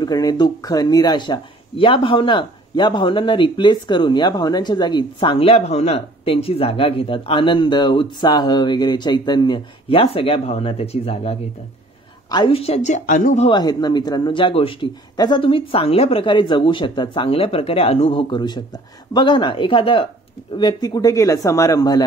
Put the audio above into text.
करणे, दुःख, निराशा या भावनांना रिप्लेस करून या भावनांच्या जागी चांगल्या भावना त्यांची जागा घेतात. आनंद, उत्साह वगैरे, चैतन्य या सगळ्या भावना त्याची जागा घेतात. आयुष्यात जे अनुभव आहेत ना मित्रांनो, ज्या गोष्टी त्याचा तुम्ही चांगल्या प्रकारे जगू शकता, चांगल्या प्रकारे अनुभव करू शकता. बघा ना, एखादा व्यक्ती कुठे गेला समारंभाला.